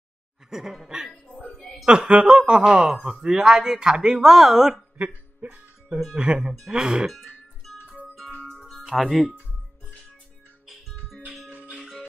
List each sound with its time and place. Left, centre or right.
0.5 s speech: centre
4.9 s music: right
6.1 s speech: centre
8.5 s music: centre
10.7 s music: centre